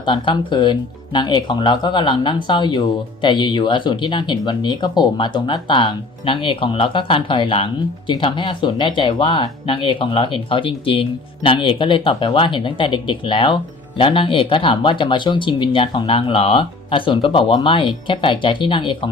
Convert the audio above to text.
ตอนค่ำคืน นางเอกของเราก็กำลังนั่งเศร้าอยู่ แต่อยู่ๆอสูรที่นางเห็นวันนี้ก็โผล่มาตรงหน้าต่าง นางเอกของเราก็คลานถอยหลัง จึงทำให้อสูรแน่ใจว่านางเอกของเราเห็นเขาจริง ๆ นางเอกก็เลยตอบไปว่าเห็นตั้งแต่เด็กๆแล้ว แล้วนางเอกก็ถามว่าจะมาช่วงชิงวิญญาณของนางเหรอ อสูรก็บอกว่าไม่ แค่แปลกใจที่นางเอกของ